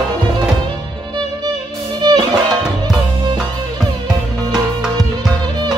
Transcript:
(no speech)